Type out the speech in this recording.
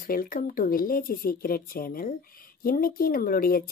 Welcome to village secret channel. இன்னைக்கு நம்மளுடைய